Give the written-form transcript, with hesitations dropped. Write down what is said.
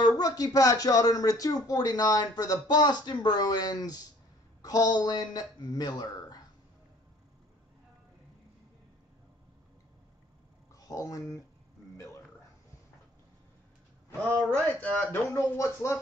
Rookie patch auto number 249 for the Boston Bruins, Colin Miller. Colin Miller. All right, don't know what's left.